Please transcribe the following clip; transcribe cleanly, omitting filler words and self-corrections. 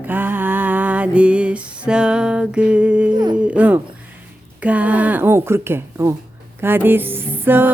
God is so good. 그렇게. God is so.